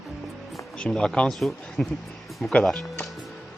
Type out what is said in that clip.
Şimdi akan su bu kadar.